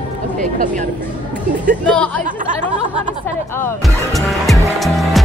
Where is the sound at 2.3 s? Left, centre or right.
Right.